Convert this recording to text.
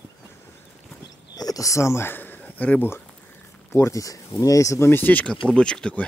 Это самое, рыбу портить. У меня есть одно местечко, прудочек такой.